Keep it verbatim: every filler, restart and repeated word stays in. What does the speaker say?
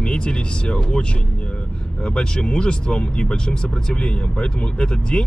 Отметились очень большим мужеством и большим сопротивлением. Поэтому этот день